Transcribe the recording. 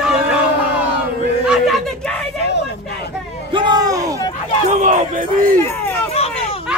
I got the game they wish they had. Come on! Come on, baby!